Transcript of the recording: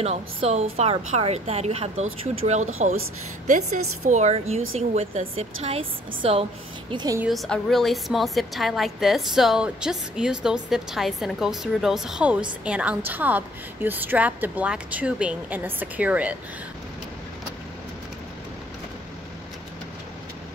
So far apart that you have those two drilled holes. This is for using with the zip ties. So you can use a really small zip tie like this. So just use those zip ties and go through those holes, and on top you strap the black tubing and secure it.